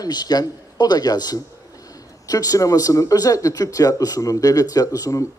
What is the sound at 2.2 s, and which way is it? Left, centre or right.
A man's voice, left.